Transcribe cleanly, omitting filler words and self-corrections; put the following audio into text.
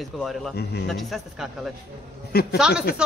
Izgovorila. Znači, sve ste skakale. Same ste se.